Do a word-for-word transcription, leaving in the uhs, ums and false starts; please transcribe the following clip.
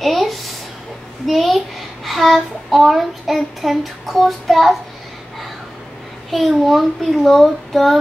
Is they have arms and tentacles that hang long below the.